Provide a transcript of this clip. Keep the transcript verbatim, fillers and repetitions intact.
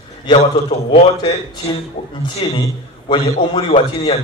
Ya watoto wote chini, nchini wenye umri wa chini ya.